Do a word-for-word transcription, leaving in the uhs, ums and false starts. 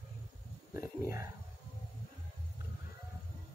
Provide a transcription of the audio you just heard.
Nah, ini ya.